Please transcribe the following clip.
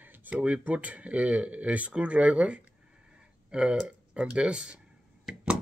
So we put a screwdriver on this.